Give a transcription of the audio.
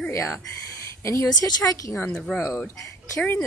And he was hitchhiking on the road, carrying